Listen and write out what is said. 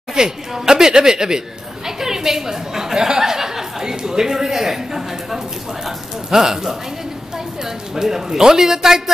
Okay. A bit, a bit, a bit. I can't remember. Jangan ingat kan? Ha. I know the title only. Mana nak boleh? Only the title.